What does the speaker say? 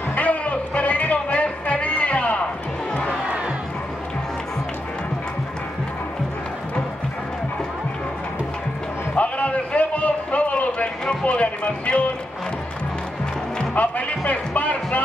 ¡Viva los peregrinos de este día! Agradecemos a todos los del grupo de animación, a Felipe Esparza.